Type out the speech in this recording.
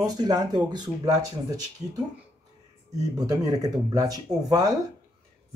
Nos dilanti oki su blachinan ta chikitu i bo ta mira ku ta un blachi oval.